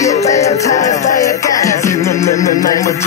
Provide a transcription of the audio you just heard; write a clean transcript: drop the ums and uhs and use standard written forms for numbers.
A bad time, bad guys. In the name of.